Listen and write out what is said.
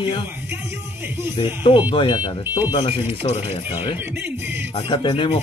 De todo hay acá, de todas las emisoras hay acá, ¿ves? Acá tenemos.